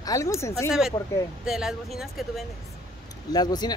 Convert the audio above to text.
Algo sencillo, porque de las bocinas que tú vendes. Las bocinas.